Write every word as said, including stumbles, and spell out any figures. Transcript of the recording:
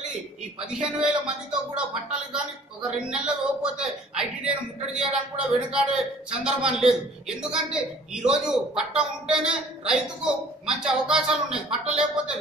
ఈ పదిహేను వేల మందితో కూడా పట్టాలు కానీ ఒక రెండు నెలలు ఇవ్వకపోతే ఐటీడీఏని ముట్టడి చేయడానికి కూడా వెనుకాడే సందర్భం లేదు. ఎందుకంటే ఈరోజు పట్టా ఉంటేనే రైతుకు మంచి అవకాశాలు ఉన్నాయి, పట్ట లేకపోతే.